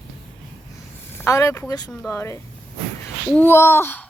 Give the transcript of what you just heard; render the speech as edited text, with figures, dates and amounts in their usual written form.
아래 보겠습니다. 아래. 우와.